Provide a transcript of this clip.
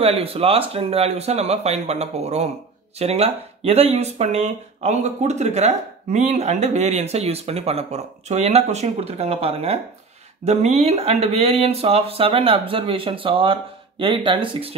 Values, last ரெண்டு வேல்யூஸை நம்ம ஃபைண்ட் பண்ண போகிறோம். சரிங்களா? எதை யூஸ் பண்ணி? அவங்க கொடுத்துருக்கிற மீன் அண்டு வேரியன்ஸை யூஸ் பண்ணி பண்ண போகிறோம். ஸோ என்ன கொஸ்டின் கொடுத்துருக்காங்க பாருங்கள். The mean and variance of 7 observations are 8 and 16.